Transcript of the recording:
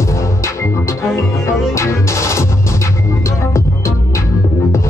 (no speech)